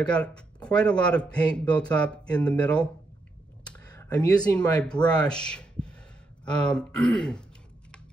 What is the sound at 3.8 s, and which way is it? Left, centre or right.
Speech, centre.